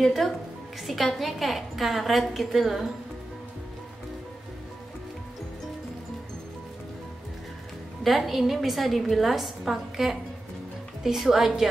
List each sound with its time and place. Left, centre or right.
0.0 s a woman's voice: centre
8.0 s a woman's voice: centre